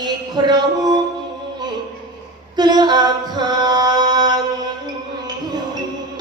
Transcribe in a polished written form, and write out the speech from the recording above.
ครบ กราบทาน